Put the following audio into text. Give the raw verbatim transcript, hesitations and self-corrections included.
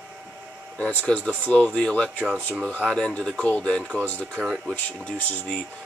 And that's because the flow of the electrons from the hot end to the cold end causes the current, which induces the